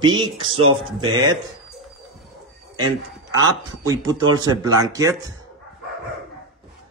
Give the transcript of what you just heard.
Big soft bed, and up we put also a blanket.